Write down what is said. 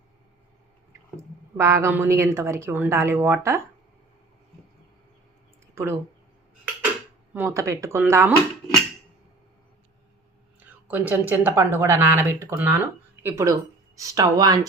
బాగా మునిగేంత వరకు ఉండాలి వాటర్. ఇప్పుడు మూత పెట్టుకుందాము. కొంచెం చింతపండు కూడా నానబెట్టుకున్నాను. ఇప్పుడు స్టవ్ ఆన్.